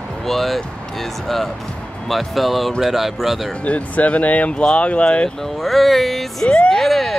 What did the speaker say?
What is up, my fellow Red Eye brother? Dude, 7 a.m. vlog life. Dude, no worries. Let's get it.